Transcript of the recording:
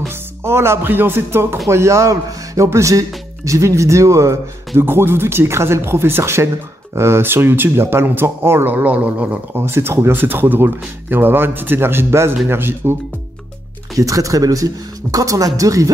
Oh, la brillance est incroyable. Et en plus, j'ai vu une vidéo de Gros Doudou qui écrasait le professeur Chen sur YouTube il y a pas longtemps. Oh là là là là là là. Oh, c'est trop bien, c'est trop drôle. Et on va avoir une petite énergie de base, l'énergie eau, qui est très très belle aussi. Donc quand on a deux reverse,